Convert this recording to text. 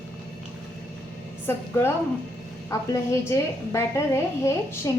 सगळं आपलं हे जे बॅटर आहे हे.